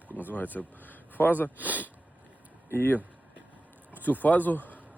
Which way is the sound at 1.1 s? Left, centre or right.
Left.